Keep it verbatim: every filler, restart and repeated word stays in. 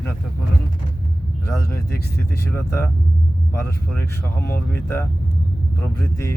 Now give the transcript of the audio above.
করুন। রাজনৈতিক স্থিতিশীলতা, পারস্পরিক সহমর্মিতা প্রভৃতি।